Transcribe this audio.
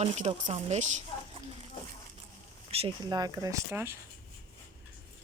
12.95. Bu şekilde arkadaşlar.